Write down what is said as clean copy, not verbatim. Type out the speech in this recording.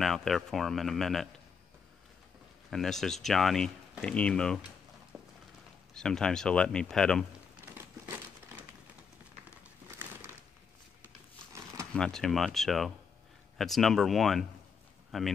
Out there for him in a minute. And this is Johnny the emu. Sometimes he'll let me pet him. Not too much, so that's number one.